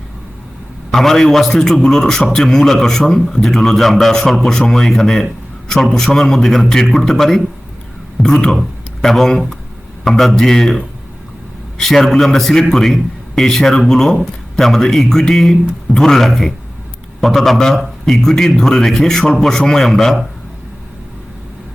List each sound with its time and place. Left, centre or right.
0.9 s a man's voice: centre